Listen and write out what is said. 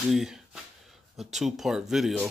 Be a two-part video.